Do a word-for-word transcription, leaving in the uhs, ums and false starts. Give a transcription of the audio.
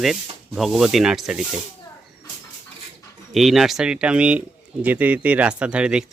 ভগবতী নার্সারিতে। এই নার্সারিটা আমি যেতে যেতে রাস্তার ধারে দেখতে।